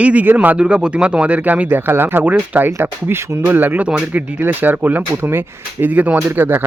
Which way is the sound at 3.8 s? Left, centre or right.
Right.